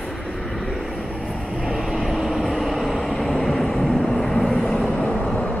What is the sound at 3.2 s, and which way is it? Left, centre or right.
Vehicle, centre.